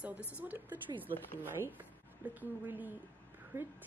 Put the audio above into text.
So this is what the tree's looking like. Looking really pretty.